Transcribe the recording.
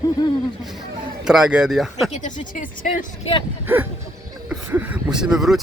Tragedia. Jakie to życie jest ciężkie. Musimy wrócić.